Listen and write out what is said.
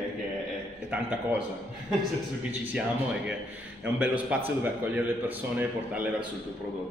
Che è tanta cosa, nel senso che ci siamo e che è un bello spazio dove accogliere le persone e portarle verso il tuo prodotto.